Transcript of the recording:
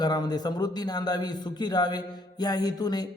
घरामध्ये समृद्धी नांदावी, सुखी राहावे या हेतूने.